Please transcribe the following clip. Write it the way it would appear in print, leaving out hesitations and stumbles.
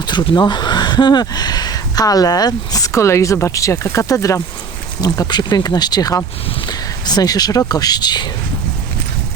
Trudno. Ale z kolei zobaczcie, jaka katedra. Jaka przepiękna ściecha w sensie szerokości.